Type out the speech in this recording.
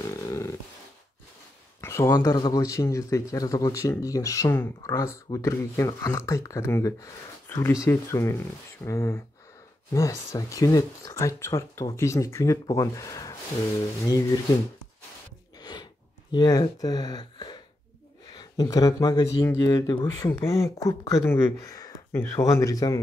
Соған да разоблачение жасайды, иә. Разоблачение деген шын, рас, өтірік екенін анықтайды, кәдімгі сөйлеседі сонымен. Мәссаған, Кюнет қайтып шығарыпты ғой. Кезінде Кюнет бұған не берген, иә. Так, интернет магазиндерді, в общем, көп кәдімгі. Мен соған ризамын.